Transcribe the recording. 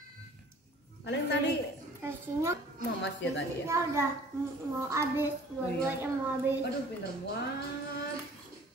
Paling tadi Nasinya Mamas ya tadi ya. Udah mau habis, dua-duanya mau habis. Aduh, pinter banget.